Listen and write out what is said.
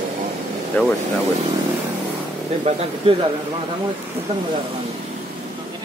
Ya wis, ya wis. Sing batang gede sak rumah tamu kenceng sak.